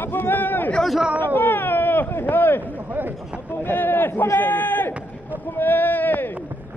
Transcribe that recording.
よいしょ。